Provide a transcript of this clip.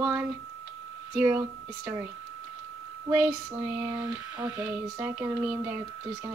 1, 0, it's starting. Wasteland. Okay, is that gonna mean there's gonna